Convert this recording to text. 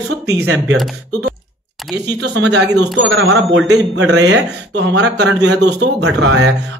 130 ampere. तो ये चीज तो समझ आ गई दोस्तों, अगर हमारा वोल्टेज बढ़ रहे है तो हमारा करंट जो है दोस्तों वो घट रहा है।